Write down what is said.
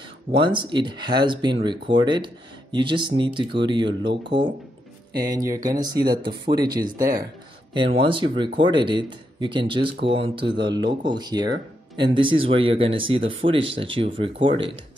Once it has been recorded, you just need to go to your local and you're gonna see that the footage is there. And once you've recorded it, you can just go onto the local here, and this is where you're gonna see the footage that you've recorded.